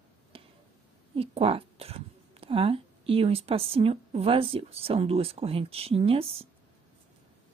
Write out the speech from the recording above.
E 4, tá? E um espacinho vazio. São duas correntinhas.